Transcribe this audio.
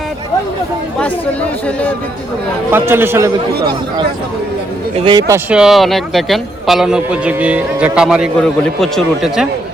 45 হলে বিক্রি করবো। 45 হলে বিক্রি করবেন। আচ্ছা, এই যে এই পাশে অনেক দেখেন পালন উপযোগী যে কামারি গরুগুলি প্রচুর উঠেছে।